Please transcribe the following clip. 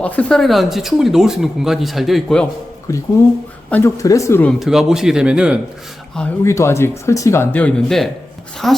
액세서리라든지 충분히 넣을 수 있는 공간이 잘 되어 있고요. 그리고 안쪽 드레스룸 들어가 보시게 되면은 여기도 아직 설치가 안 되어 있는데.